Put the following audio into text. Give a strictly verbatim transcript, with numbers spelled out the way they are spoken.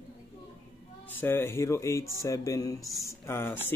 zero eight seven six.